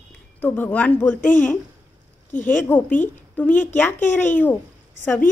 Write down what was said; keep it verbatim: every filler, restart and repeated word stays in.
तो भगवान बोलते हैं कि हे गोपी, तुम ये क्या कह रही हो? सभी।